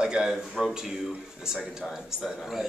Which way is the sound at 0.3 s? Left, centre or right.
Centre.